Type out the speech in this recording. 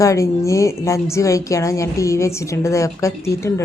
കഴിഞ്ഞ് ലഞ്ച് കഴിക്കുകയാണ്. ഞാൻ TV വെച്ചിട്ടുണ്ട്. ഇതൊക്കെ എത്തിയിട്ടുണ്ട്.